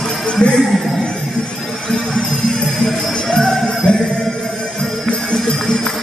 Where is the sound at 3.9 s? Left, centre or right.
Left.